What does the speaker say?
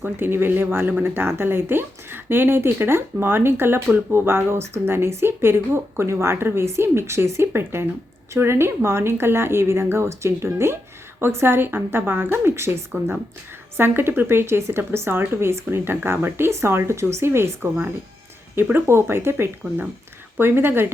తిని వెళ్ళే వాళ్ళు మన తాతలు అయితే. నేనైతే ఇక్కడ మార్నింగ్ కల్లా పులుపు బాగా వస్తుందనేసి పెరుగు కొన్ని వాటర్ వేసి మిక్స్ చేసి పెట్టాను. చూడండి, మార్నింగ్ కల్లా ఈ విధంగా వచ్చింటుంది. ఒకసారి అంతా బాగా మిక్స్ చేసుకుందాం. సంకటి ప్రిపేర్ చేసేటప్పుడు సాల్ట్ వేసుకుని ఉంటాం కాబట్టి సాల్ట్ చూసి వేసుకోవాలి. ఇప్పుడు పోపు అయితే పెట్టుకుందాం. పొయ్యి మీద గరిటె.